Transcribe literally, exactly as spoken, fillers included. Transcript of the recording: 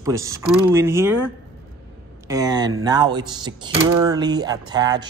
Put a screw in here, and now it's securely attached.